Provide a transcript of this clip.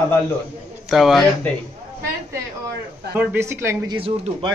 تولد. Birthday. Birthday or Our basic language is Urdu, but.